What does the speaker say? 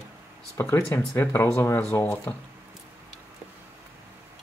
с покрытием цвета розовое золото.